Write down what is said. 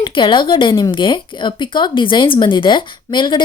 ಕೆಳಗಡೆ ನಿಮಗೆ peacock designs ಬಂದಿದೆ. ಮೇಲ್ಗಡೆ.